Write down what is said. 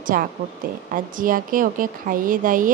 চা করতে। আর জিয়াকে ওকে খাইয়ে দাইয়ে।